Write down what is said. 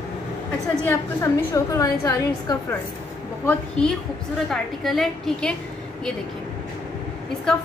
अच्छा जी, आपको सामने शो करवाने जा रही हूँ इसका फ्रंट। बहुत ही खूबसूरत आर्टिकल है, ठीक है। ये देखिए इसका।